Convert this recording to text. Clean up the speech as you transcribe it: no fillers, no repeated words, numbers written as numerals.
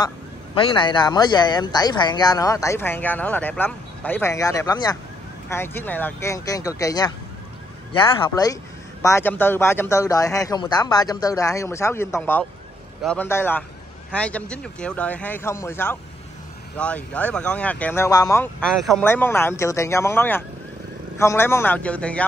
Mấy cái này là mới về em tẩy phèn ra nữa, tẩy phèn ra nữa là đẹp lắm, tẩy phèn ra đẹp lắm nha. Hai chiếc này là ken cực kỳ nha. Giá hợp lý, 340, 340 đời 2018, 340 đời 2016 zin toàn bộ. Rồi bên đây là 290 triệu đời 2016. Rồi gửi bà con nha, kèm theo ba món, không lấy món nào em trừ tiền ra món đó nha. Không lấy món nào trừ tiền ra.